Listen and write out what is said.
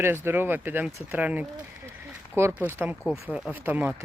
Здорова, підемо в центральний корпус, там кофе, автомати.